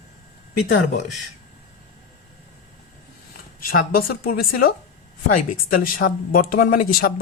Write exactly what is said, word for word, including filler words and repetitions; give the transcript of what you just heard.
পিতার বয়স সাত বছর পূর্বে ছিল ফাইভ এক্স, তাহলে সাত বর্তমান মানে কি সাত।